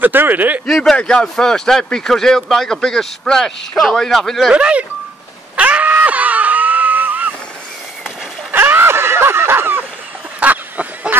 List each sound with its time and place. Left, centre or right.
0.0 s speech: right
0.7 s speech: centre
0.9 s speech: centre
4.5 s speech: centre
5.6 s screaming: right
8.5 s a sound: right
10.4 s a sound: right